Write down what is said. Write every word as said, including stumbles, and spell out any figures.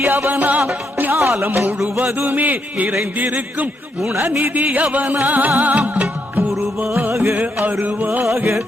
அவனாம். ஞாலம் முழுவதுமே நிறைந்திருக்கும் குணநிதி அவனாம். உருவாக அருவாக.